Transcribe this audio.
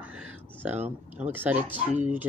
So I'm excited to